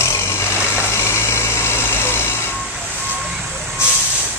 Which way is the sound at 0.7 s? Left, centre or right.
Left.